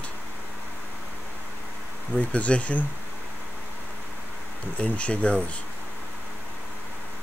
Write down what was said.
Reposition, and in she goes.